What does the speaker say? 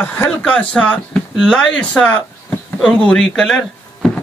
हल्का सा लाइट सा अंगूरी कलर।